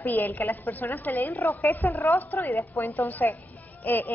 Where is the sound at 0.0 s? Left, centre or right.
Left.